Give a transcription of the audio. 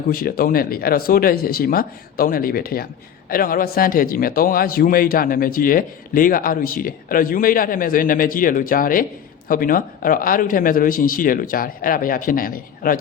ခုရှိတယ်3နဲ့4အဲ့တော့ so တဲ့ရှိမှာ3နဲ့4ပဲထည့်ရမယ်အဲ့တော့ငါတို့ကစမ်းထည့်ကြည့်မယ်3က 有名だ နာမည်ကြီးတယ်4က ある ရှိတယ်အဲ့တော့ 有名だ ထည့်မယ်ဆိုရင်နာမည်ကြီးတယ်လို့ကြားတယ်ဟုတ်ပြီနော်အဲ့တော့ ある ထည့်မယ်ဆိုလို့ရှိရင်ရှိတယ်လို့ကြားတယ်အဲ့ဒါဘယ်ဟာဖြစ်နိုင်လဲအဲ့တော့။